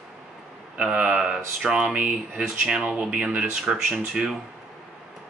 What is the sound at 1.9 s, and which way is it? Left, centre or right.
Speech, right.